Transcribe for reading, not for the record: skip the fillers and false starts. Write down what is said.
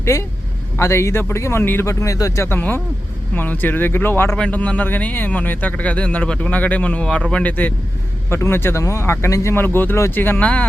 అది అయ్యేటప్పటికి మనం నీళ్ళు పట్టుకుని అయితే వచ్చేస్తాము. మనం చెరువు దగ్గరలో వాటర్ పాయింట్ ఉందన్నారు కానీ మనం అయితే అక్కడ కాదు, ఇందాక పట్టుకున్నాకడే మనం వాటర్ పాయింట్ అయితే పట్టుకుని వచ్చేద్దాము. అక్కడి నుంచి మళ్ళీ గోతులో వచ్చి కన్నా.